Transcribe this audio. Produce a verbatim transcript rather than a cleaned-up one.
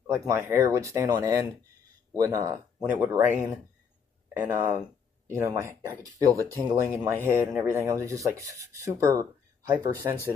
Like my hair would stand on end when, uh, when it would rain, and, um, you know, my, I could feel the tingling in my head and everything. I was just like super hypersensitive.